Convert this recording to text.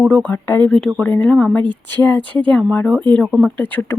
পুরো ঘরটারই ভিডিও করে নিলাম। আমার ইচ্ছে আছে যে আমারও এরকম একটা ছোট্ট।